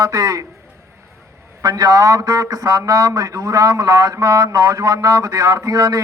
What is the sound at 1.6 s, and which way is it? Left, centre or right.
A man's voice, right.